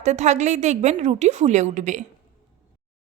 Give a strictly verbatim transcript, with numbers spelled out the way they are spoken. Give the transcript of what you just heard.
থাকলেই দেখবেন রুটি ফুলে উঠবে।